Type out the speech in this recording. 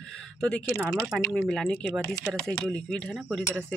तो देखिए नॉर्मल पानी में मिलाने के बाद इस तरह से जो लिक्विड है ना पूरी तरह से।